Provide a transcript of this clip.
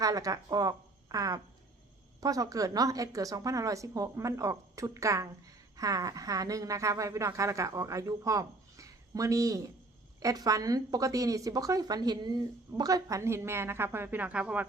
แล้วก็ออก พ.ศ. เกิดเนาะแอดเกิด2516มันออกชุดกลาง551นะคะพ่อแม่พี่น้องคะแล้วก็ออกอายุพร้อม เมื่อนี้ แอดฝันปกตินี่สิบ่เคยฝันเห็นแม่นะคะพ่อแม่พี่น้องคะเพราะว่า